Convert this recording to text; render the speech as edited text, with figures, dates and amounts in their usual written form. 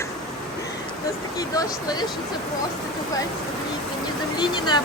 У нас такий дощ лиє, що це просто капець. Подивіться, ні землі, ні неба.